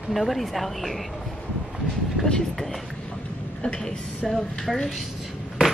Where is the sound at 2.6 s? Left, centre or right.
Centre.